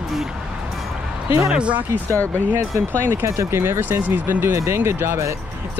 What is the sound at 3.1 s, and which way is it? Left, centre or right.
Speech, right.